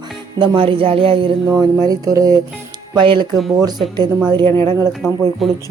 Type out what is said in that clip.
இந்த மாதிரி ஜாலியாக இருந்தோம். இந்த மாதிரி ஒரு வயலுக்கு போர் செட்டு இந்த மாதிரியான இடங்களுக்கெல்லாம் போய் குளித்தோம்.